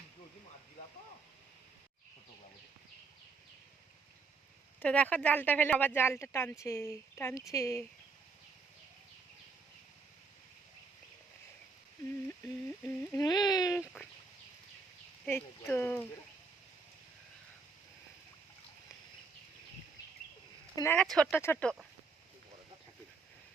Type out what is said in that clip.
তো দেখো জালটা ফেলে আবার জালটা টানছে টানছে। এই তো না, ছোট ছোট।